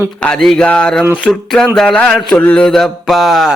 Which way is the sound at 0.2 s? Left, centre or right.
Centre.